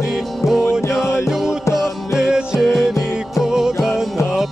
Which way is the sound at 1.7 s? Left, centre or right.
Left.